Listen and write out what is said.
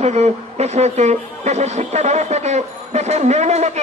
দেশের শিক্ষা ব্যবস্থাকে, দেশের মেরুদণ্ডকে।